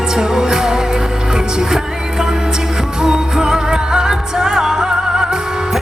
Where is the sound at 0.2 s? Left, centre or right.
Right.